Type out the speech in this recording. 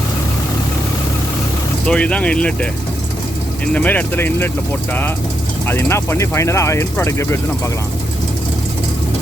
So இதாங்க inlet. இந்த மாதிரி இடத்துல இன்லெட்டில் போட்டால் அது என்ன பண்ணி ஃபைனலாக என் ப்ராடக்ட் எப்படி எடுத்து நம்ம பார்க்கலாம்.